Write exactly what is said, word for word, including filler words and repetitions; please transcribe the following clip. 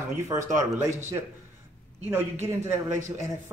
When you first start a relationship, you know, you get into that relationship, and at